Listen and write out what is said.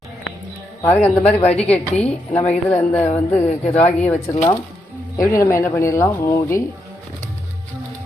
பாருங்கள், அந்த மாதிரி வடிகட்டி நம்ம இதில் இந்த வந்து ராகியை வச்சிடலாம். எப்படி நம்ம என்ன பண்ணிடலாம், மூடி.